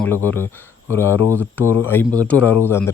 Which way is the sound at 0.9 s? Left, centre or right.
Centre.